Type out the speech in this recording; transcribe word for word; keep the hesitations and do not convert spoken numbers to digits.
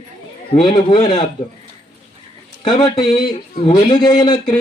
వెలుగు అని అర్థం. కాబట్టి వెలుగైన క్రీస్తు.